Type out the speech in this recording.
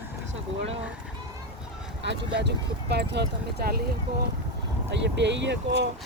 સગવડ, આજુબાજુ ફૂટપાથ, તમે ચાલી શકો, અહીંયા બેસી શકો.